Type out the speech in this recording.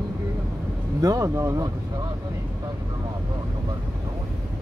Non, non, non.